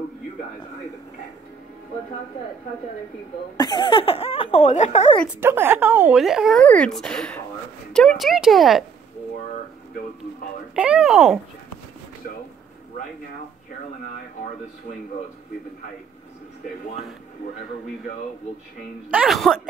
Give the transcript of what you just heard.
You guys either. Well, talk to other people. Ow, that hurts. Don't, ow, that hurts. Don't do that. Or go with blue collar. Ow. So right now, Carol and I are the swing votes. We've been tight since day one. Wherever we go, we'll change the Ow.